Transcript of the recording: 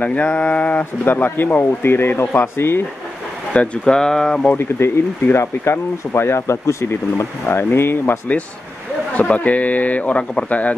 Kandangnya sebentar lagi mau direnovasi dan juga mau digedein, dirapikan supaya bagus ini teman-teman. Nah, ini Mas Lis sebagai orang kepercayaan.